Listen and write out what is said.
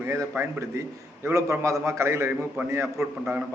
இதை பயன்படுத்தி எவ்வளோ பிரமாதமாக களைகளை ரிமூவ் பண்ணி அப்லோட் பண்ணுறாங்கன்னு.